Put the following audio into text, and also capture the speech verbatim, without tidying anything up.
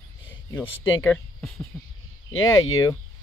You little stinker. Yeah, you.